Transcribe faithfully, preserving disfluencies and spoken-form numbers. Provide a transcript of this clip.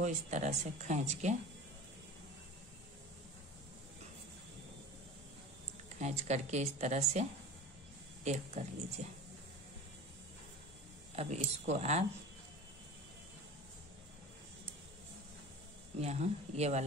इस तरह से खींच के खींच करके इस तरह से एक कर लीजिए। अब इसको आप यहाँ ये वाला।